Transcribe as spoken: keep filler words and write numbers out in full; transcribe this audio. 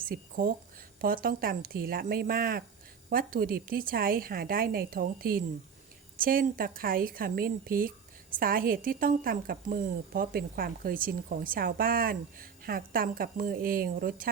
สิบ ครก เพราะต้องตำทีละไม่มาก วัตถุดิบที่ใช้หาได้ในท้องถิ่น เช่น ตะไคร้ ขมิ้น พริก สาเหตุที่ต้องตำกับมือ เพราะเป็นความเคยชินของชาวบ้าน หากตำกับมือเองรสชาติ